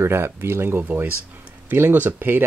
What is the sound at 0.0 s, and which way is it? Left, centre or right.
Speech, right.